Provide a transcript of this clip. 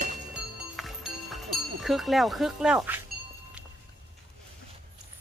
คึกแล้วคึกแล้ว